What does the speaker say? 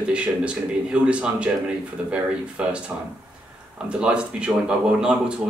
Edition that's going to be in Hildesheim, Germany for the very first time. I'm delighted to be joined by World 9-Ball Tour